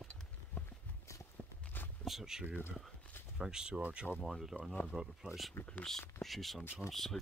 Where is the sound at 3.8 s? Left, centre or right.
Right.